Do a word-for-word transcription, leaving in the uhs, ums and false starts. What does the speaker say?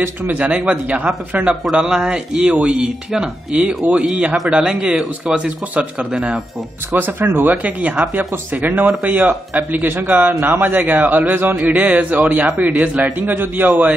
Store में जाने के बाद यहाँ पे फ्रेंड आपको डालना है ए ओ ई, ठीक है ना, ए ओ ई यहाँ पे डालेंगे। उसके बाद इसको सर्च कर देना है आपको। उसके बाद से फ्रेंड होगा क्या कि यहाँ पे आपको सेकंड नंबर पे ये एप्लीकेशन का नाम आ जाएगा ऑलवेज ऑन इडेज, और यहाँ पे इडेज लाइटिंग का जो दिया हुआ है।